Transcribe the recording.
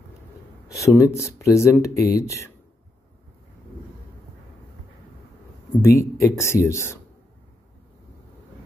Sumit's present age be x years.